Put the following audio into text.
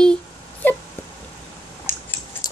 Yep.